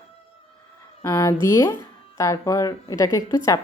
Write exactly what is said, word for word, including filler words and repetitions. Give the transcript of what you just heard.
দিয়ে তারপর এটাকে একটু চাপ।